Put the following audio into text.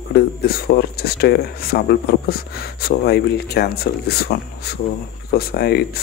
This for just a sample purpose, so I will cancel this one. So because it's